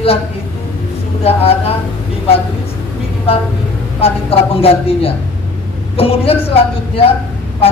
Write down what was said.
Itu sudah ada di majelis, minimal di panitera penggantinya. Kemudian selanjutnya.